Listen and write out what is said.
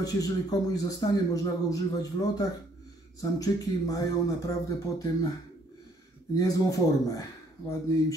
Jeżeli komuś zostanie, można go używać w lotach. Samczyki mają naprawdę po tym niezłą formę. Ładnie im